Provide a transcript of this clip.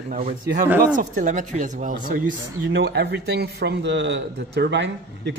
Now you have lots of telemetry as well, so you know everything from the turbine. You